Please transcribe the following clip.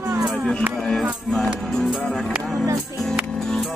Обижаясь на таракан.